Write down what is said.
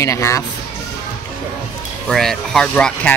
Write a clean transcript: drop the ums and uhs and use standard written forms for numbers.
And a half. We're at Hard Rock Cafe.